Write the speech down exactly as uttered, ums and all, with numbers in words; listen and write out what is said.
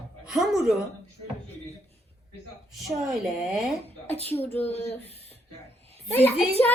Hamuru şöyle Açıyoruz. Sizin